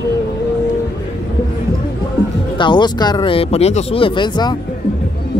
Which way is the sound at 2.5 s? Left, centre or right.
Centre.